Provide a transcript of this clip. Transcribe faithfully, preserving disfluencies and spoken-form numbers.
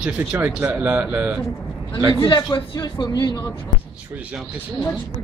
Effectivement, avec la, la, la, la Ah, mais vu la coiffure, il faut mieux une robe, je pense. J'ai l'impression. Hein.